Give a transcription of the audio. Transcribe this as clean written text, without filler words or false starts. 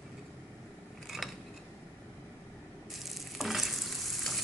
(no speech)